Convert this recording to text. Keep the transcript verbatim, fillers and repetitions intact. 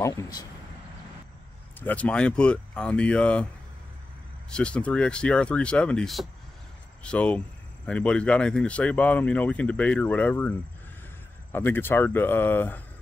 Mountains. That's my input on the uh, System three X T R three seventies. So anybody's got anything to say about them, you know, we can debate or whatever. And I think it's hard to uh,